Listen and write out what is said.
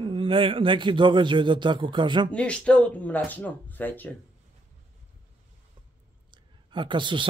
Neki događaj, da tako kažem. Ništa, od mračno, sveće. A kad su